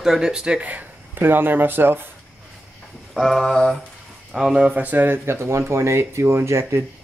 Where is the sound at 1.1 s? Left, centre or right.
Right.